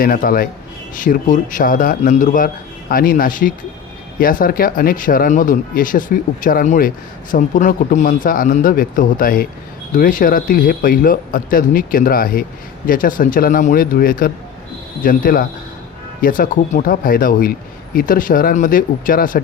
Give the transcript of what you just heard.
देण्यात आला आहे. शिरपूर, शहादा, नंदुरबार आणि नाशिक यासारख्या अनेक शहरांमधून यशस्वी उपचारांमुळे संपूर्ण कुटुंबांचा आनंद व्यक्त होत आहे. धुळे शहरातील हे पहिलं अत्याधुनिक केंद्र आहे, ज्याच्या संचलनामुळे धुळेकर जनतेला याचा खूप मोठा फायदा होईल. इतर शहरांमध्ये उपचारासाठी.